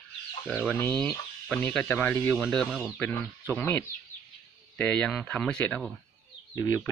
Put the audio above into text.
วันนี้ก็จะมารีวิวเหมือนเดิมครับผมเป็นทรงมีด แต่ยังทำไม่เสร็จนะครับผม รีวิวไป